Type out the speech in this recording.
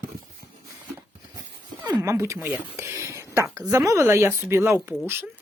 Ну, мабуть, моє. Так, замовила я собі Love Potion.